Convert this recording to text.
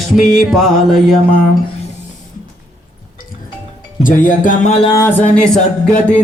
లక్ష్మీ పాలయ మాం. జయ కమలాసని సద్గతి.